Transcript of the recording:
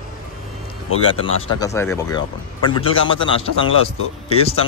बघूया आता नाश्ता कसा आहे ते बघूया आपण. पण विठ्ठल कामाचा नाश्ता चांगला असतो, टेस्ट चांगला.